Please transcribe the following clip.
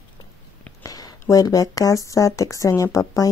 Vuelve a casa, te extraña papá.